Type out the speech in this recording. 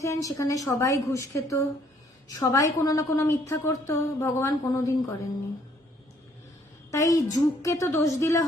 সেখানে সবাই ঘুষ খেত, সবাই কোনো না কোনো মিথ্যা করত, ভগবান কোনোদিন করেননি। তাই যুগকে তো দোষ দিলে।